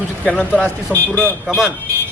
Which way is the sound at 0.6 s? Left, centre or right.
Centre.